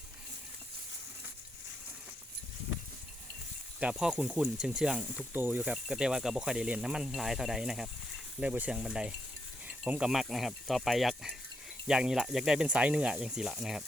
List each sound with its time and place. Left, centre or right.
3.8 s speech: centre
5.3 s speech: right
5.7 s speech: centre
8.4 s speech: centre
9.6 s insect: centre
10.1 s speech: centre